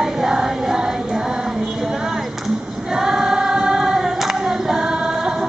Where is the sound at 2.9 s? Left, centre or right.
Centre.